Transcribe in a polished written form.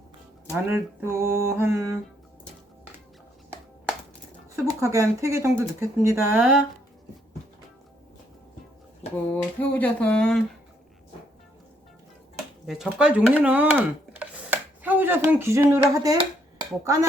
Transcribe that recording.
마늘도 한 수북하게 한 3개 정도 넣겠습니다. 그리고 새우젓은, 네, 젓갈 종류는 새우젓은 기준으로 하되 뭐 까나.